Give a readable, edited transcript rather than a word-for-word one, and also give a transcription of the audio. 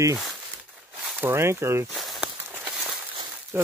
For anchors.